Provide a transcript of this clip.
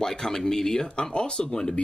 Comic Media, I'm also going to be